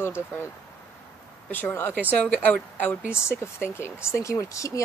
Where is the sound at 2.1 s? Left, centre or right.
Left.